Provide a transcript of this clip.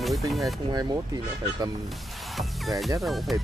Mới tinh 2021 thì nó phải tầm rẻ nhất là cũng phải.